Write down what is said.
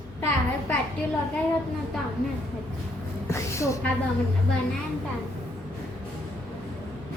તારે પાટી લગાવી હોત ને તો અમને ચોખા બનાવે ને તારે.